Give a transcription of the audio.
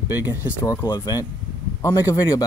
Big historical event, I'll make a video about